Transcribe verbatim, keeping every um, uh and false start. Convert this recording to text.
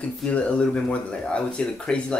Can feel it a little bit more. Like I would say the crazy like.